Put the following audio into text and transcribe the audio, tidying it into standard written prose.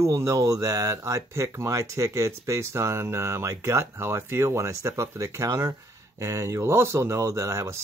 You will know that I pick my tickets based on my gut, how I feel when I step up to the counter. And you will also know that I have a